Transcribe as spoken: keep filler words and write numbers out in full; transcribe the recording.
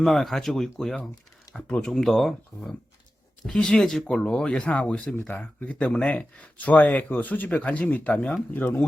전망을 가지고 있고요. 앞으로 조금 더 그 희귀해질 걸로 예상하고 있습니다. 그렇기 때문에 주화의 그 수집에 관심이 있다면 이런.